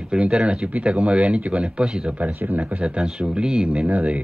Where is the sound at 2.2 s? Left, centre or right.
Right.